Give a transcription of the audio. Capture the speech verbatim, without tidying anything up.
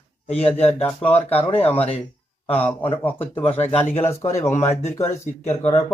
ইয়া যে ডাক লওয়ার কারণে আমারে আহ, অনেক অকথ্য ভাষায় গালিগালাজ করে এবং মারধর করে। চিৎকার করার পর।